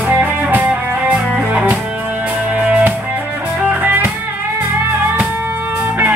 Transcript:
(no speech)